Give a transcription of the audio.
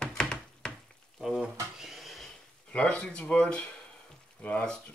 Also, Fleisch sieht soweit. Ja, ist